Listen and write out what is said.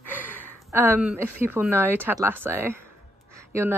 If people know Ted Lasso, you'll know.